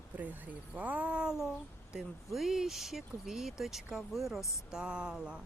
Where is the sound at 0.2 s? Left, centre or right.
Right.